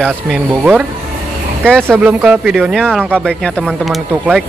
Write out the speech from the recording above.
Yasmin Bogor. Oke, sebelum ke videonya, alangkah baiknya teman-teman untuk like,